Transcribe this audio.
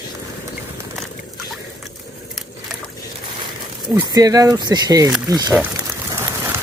উচ্ছেটা উঠছে সেই বিষে।